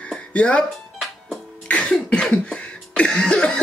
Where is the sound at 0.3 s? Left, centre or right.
Centre.